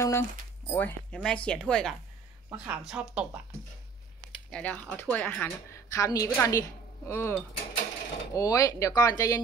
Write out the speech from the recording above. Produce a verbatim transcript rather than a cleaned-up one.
นึงโอ้ยเดี๋ยวแม่เขี่ยถ้วยก่อน มะขามชอบตกอ่ะ เดี๋ยวเดี๋ยวเอาถ้วยอาหารขามหนีไปก่อนดิเออ โอ้ยเดี๋ยวก่อนใจเย็น